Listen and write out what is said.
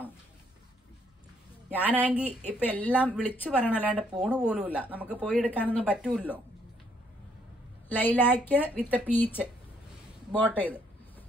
ഞാനാണെങ്കിൽ ഇപ്പൊ എല്ലാം വിളിച്ചു പറയണല്ലാണ്ട് പോണ പോലുമില്ല, നമുക്ക് പോയി എടുക്കാനൊന്നും പറ്റൂല്ലോ. ലൈലാക്ക് വിത്ത് പീച്ച് ബോട്ട ഇത്.